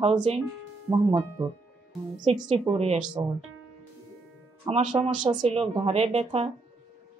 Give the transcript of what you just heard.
Housing, Mohammadpur, 64 years old. আমার সমস্যা ছিল ঘাড়ে ব্যথা।